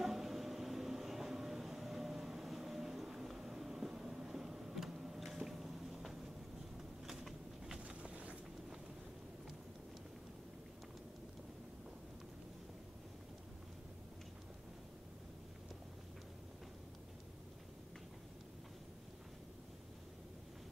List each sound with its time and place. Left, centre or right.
0.0 s train: centre
7.1 s a sound: centre
8.0 s vehicle: right